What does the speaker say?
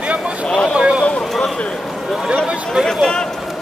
한 번씩 걸어봐요. 다리 한 번씩 걸고.